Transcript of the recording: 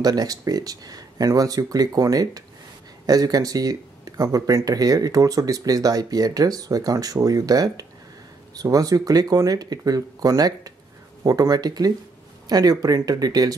The next page, and once you click on it, as you can see our printer here, it also displays the IP address, so I can't show you that. So once you click on it, it will connect automatically and your printer details.